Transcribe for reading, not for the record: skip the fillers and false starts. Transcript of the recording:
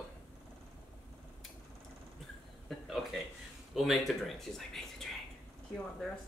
Okay, we'll make the drink. She's like, make the drink. Do you want the rest?